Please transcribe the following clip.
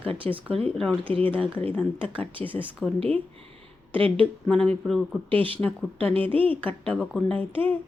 Cut చేసుకొని round తిరిగే దగ్గర ఇదంతా కట్ చేసేసుకోండి. థ్రెడ్ మనం ఇప్పుడు కుట్టేసిన కుట్టు అనేది కట్ అవ్వకుండా అయితే.